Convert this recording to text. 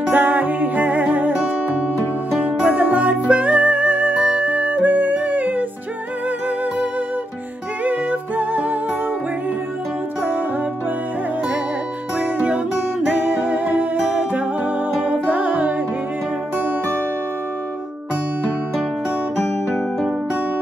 Thy head, where the light fairies tread, if thou wilt but wed with young Ned of the Hill.